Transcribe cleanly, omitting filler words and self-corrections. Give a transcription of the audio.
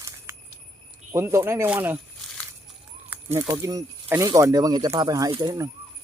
ฝนตกแน่นอนเหรอ เนี่ยขอกินอันนี้ก่อนเดี๋ยวบางอย่างจะพาไปหาอีกนิดหนึ่ง